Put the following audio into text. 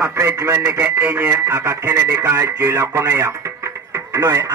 Fɛn jumɛn de kɛ e ɲɛ a ka kɛnɛ de ka Joyila kɔnɔ yan, n'o ye.